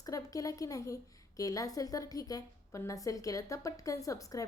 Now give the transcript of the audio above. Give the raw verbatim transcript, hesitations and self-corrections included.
Subscribe केला की नाही? केला असेल तर ठीक आहे, पण नसेल केलं तर पटकन सबस्क्राईब.